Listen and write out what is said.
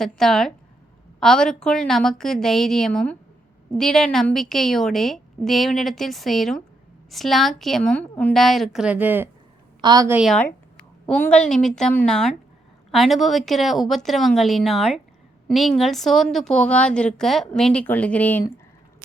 அவருக்குள் நமக்கு தைரியமும் திட நம்பிக்கையோடே தேவனிடத்தில் சேரும் சிலாக்கியமும் உண்டாயிருக்கிறது. ஆகையால் உங்கள் நிமித்தம் நான் அனுபவிக்கிற உபத்திரவங்களினால் நீங்கள் சோர்ந்து போகாதிருக்க வேண்டிக்கொள்கிறேன்.